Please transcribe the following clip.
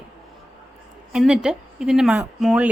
എന്നിട്ട് ഇതിന്റെ മുകളിൽ.